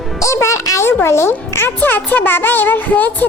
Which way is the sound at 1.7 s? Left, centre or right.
Left.